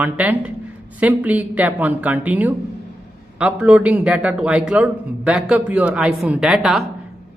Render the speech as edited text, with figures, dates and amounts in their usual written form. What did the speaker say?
Content. Simply tap on continue. Uploading data to iCloud, backup your iPhone data.